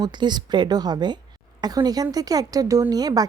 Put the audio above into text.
Smoothly স্প্রেডও হবে। এখন এখান থেকে একটা ডো নিয়ে বাকি